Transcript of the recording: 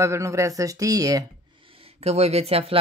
Nu vrea să știe că voi veți afla.